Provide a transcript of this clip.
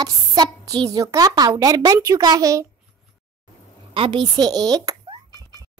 अब सब चीज़ों का पाउडर बन चुका है। अब इसे एक